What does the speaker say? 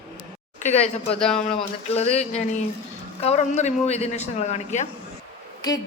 Okay guys, അപ്പോൾ ഇതാണ് നമ്മൾ വന്നിട്ടുള്ളത്. ഞാൻ ഈ കവറൊന്ന് റിമൂവ് ചെയ്തതിന് ശേഷം നിങ്ങളെ കാണിക്കുക. ഓക്കെ.